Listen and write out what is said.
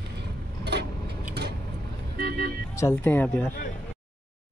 चलते हैं अब यार।